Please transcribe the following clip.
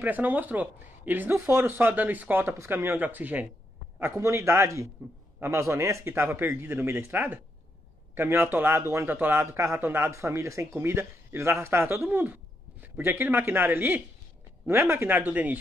Imprensa não mostrou. Eles não foram só dando escolta para os caminhões de oxigênio. A comunidade amazonense que estava perdida no meio da estrada, caminhão atolado, ônibus atolado, carro atolado, família sem comida, eles arrastavam todo mundo. Porque aquele maquinário ali não é maquinário do DNIT.